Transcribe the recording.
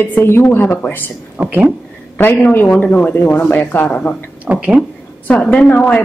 Let's say you have a question, okay? Right now you want to know whether you want to buy a car or not, okay? So then now I